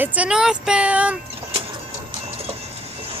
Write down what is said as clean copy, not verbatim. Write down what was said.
It's a northbound.